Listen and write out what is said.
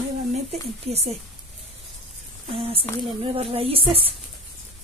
Nuevamente empiece a salirle nuevas raíces.